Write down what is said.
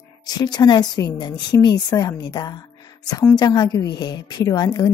실천할 수 있는 힘이 있어야 합니다. 성장하기 위해 필요한